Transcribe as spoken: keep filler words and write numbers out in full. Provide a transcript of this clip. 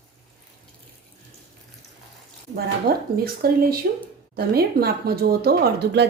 બરાબર મિક્સ કરી લઈશું. તમે માપમાં જુઓ તો અડધું ગ્લાસ.